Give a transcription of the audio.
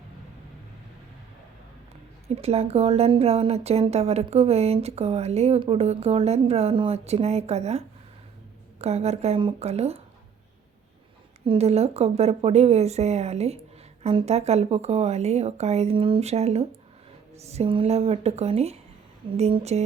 ఇట్లా golden brown వచ్చేంత వరకు వేయించుకోవాలి. ఇప్పుడు గోల్డెన్ బ్రౌన్ వచ్చినాయి కదా కాకరకాయ ముక్కలు. ఇందులో కొబ్బరి పొడి వేసేయాలి. అంతా కలుపుకోవాలి. ఒక 5 నిమిషాలు సిమ్లో పెట్టుకొని దించే.